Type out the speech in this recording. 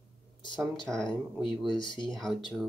Sometime we will see how to